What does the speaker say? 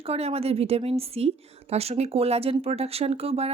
করে আমাদের vitamin C, তার সঙ্গে কোলাজেন প্রোডাকশানকেও বাড়ায়।